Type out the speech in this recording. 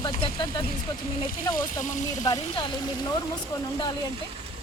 చెత్త అంతా తీసుకొచ్చి మీ నెత్తిన పోస్తాము, మీరు భరించాలి, మీరు నోరు మూసుకొని ఉండాలి అంటే.